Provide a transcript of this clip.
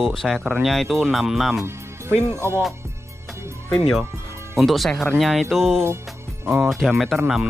Sehernya itu 66. Vim apa? Vim yo. Untuk sehernya itu diameter 66.